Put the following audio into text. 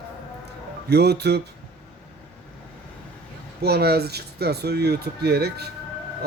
YouTube. Bu ana yazı çıktıktan sonra YouTube diyerek.